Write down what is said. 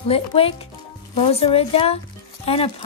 Litwick, Roserade, and a